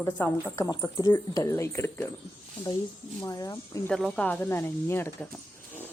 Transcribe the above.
സൗണ്ടൊക്കെ മൊത്തത്തിൽ ഡള്ളായി കിടക്കുകയാണ്. അപ്പോൾ ഈ മഴ ഇന്റർലോക്ക് ആകെ നനഞ്ഞ് കിടക്കുകയാണ്.